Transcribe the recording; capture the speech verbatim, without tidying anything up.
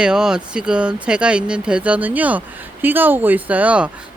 지금 제가 있는 대전은요, 비가 오고 있어요.